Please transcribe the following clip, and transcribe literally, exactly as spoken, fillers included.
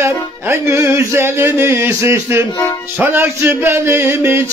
En güzelini seçtim. Çanakçı benim.